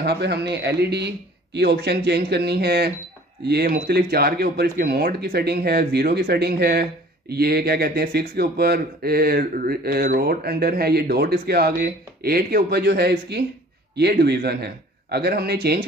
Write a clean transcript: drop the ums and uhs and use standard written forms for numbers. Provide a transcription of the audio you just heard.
यहाँ पे हमने LED की ऑप्शन चेंज करनी है। ये मुख्तलिफ 4 के ऊपर इसके मोड की सेटिंग है, 0 की सेटिंग है, ये क्या कहते हैं 6 के ऊपर रोट अंडर है, ये डॉट इसके आगे, 8 के ऊपर जो है इसकी ये डिवीज़न है। अगर हमने चेंज।